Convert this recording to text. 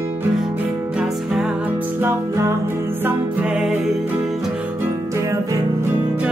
Wenn das Herbstlaub langsam fällt und der Winter.